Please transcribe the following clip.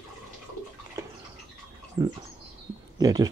Yeah, just